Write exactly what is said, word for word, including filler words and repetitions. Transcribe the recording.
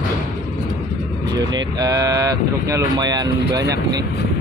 Unit uh, truknya lumayan banyak nih.